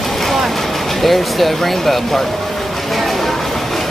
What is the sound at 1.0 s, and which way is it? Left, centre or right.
Speech, centre.